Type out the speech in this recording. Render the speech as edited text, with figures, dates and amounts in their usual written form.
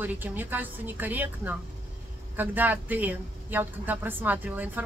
Мне кажется, некорректно, когда ты, я вот когда просматривала информацию,